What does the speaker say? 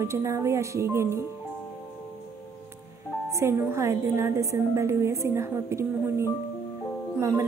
යෝජනාව යශීගෙනි. සෙනූ හය දෙනා දෙසම බැලුවේ සිනහව පිරි මුහුණින්. මම.